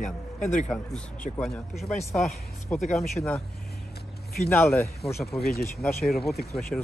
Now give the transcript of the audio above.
Henryk Hankus się kłania. Proszę Państwa, spotykamy się na finale, można powiedzieć, naszej roboty, która się